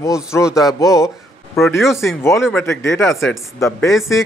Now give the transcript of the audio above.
Moves through the bow, producing volumetric data sets. The basic